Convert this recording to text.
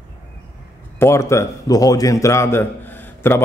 Porta do hall de entrada trabalhada.